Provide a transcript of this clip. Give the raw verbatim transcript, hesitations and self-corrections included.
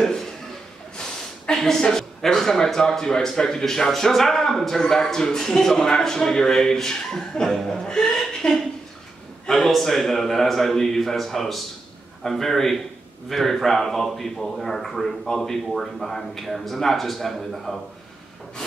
You're such, every time I talk to you, I expect you to shout, Shazam! And turn back to someone actually your age. Yeah. I will say, though, that as I leave as host, I'm very, very proud of all the people in our crew, all the people working behind the cameras, and not just Emily the Hoe.